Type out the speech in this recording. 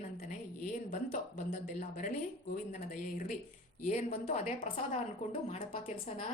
ಅಂತಾನೆ, ಏನು ಬಂತೋ ಬಂದದ್ದೆಲ್ಲ ಬರಲಿ, ಗೋವಿಂದನ ದಯೆ ಇರಲಿ, ಏನು ಬಂತೋ ಅದೇ ಪ್ರಸಾದ ಅನ್ಕೊಂಡು ಮಾಡಪ್ಪ ಕೆಲಸನ.